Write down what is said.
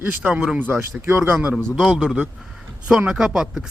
İç tamburumuzu açtık. Yorganlarımızı doldurduk. Sonra kapattık.